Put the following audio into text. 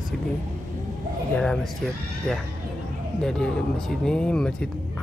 Sini adalah masjid ya. Jadi masjid ini masjid.